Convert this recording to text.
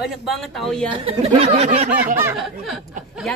Banyak banget tau yang.